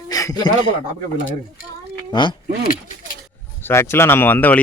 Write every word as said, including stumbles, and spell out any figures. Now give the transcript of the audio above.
இல்லை, மேலே போகலாம், டாப்புக்கே போயிடலாம், இருங்க. ஆ, ஸோ ஆக்சுவலாக நம்ம வந்த வழி.